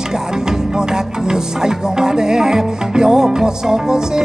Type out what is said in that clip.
光もなく最後までようこそご。